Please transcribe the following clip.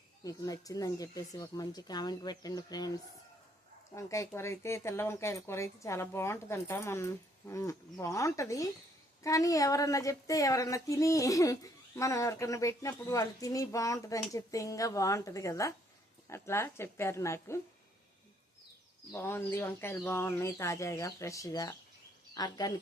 మీకు నచ్చిందని చెప్పేసి ఒక మంచి కామెంట్ పెట్టండి ఫ్రెండ్స్. వంకాయ కూర అయితే, తెల్ల వంకాయల కూర అయితే చాలా బాగుంటుందంట. మనం బాగుంటుంది, కానీ ఎవరన్నా చెప్తే, ఎవరన్నా తిని, మనం ఎవరికన్నా పెట్టినప్పుడు వాళ్ళు తిని బాగుంటుంది అని చెప్తే ఇంకా బాగుంటుంది కదా. అట్లా చెప్పారు నాకు. బాగుంది, వంకాయలు బాగున్నాయి, తాజాగా ఫ్రెష్గా ఆర్గానిక్.